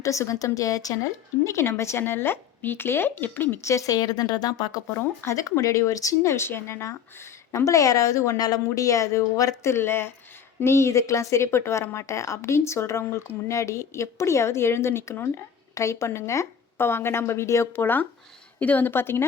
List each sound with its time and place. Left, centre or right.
0.0 s a woman's voice: left
3.6 s a woman's voice: left
4.9 s a woman's voice: left
9.7 s speech: left